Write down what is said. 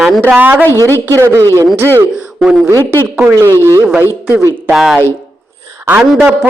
நன்றாக இருக்கிறது என்று உன் வீட்டிற்குள்ளேயே வைத்து விட்டாய். அந்த